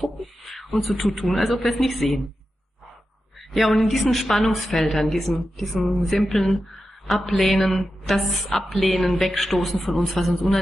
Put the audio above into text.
Gucken und so zu tun, als ob wir es nicht sehen. Ja, und in diesen Spannungsfeldern, diesem simplen Ablehnen, das Ablehnen, Wegstoßen von uns, was uns unangenehm